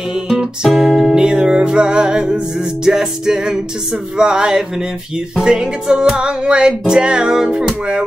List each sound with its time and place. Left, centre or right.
0.7 s music: centre
1.1 s music: centre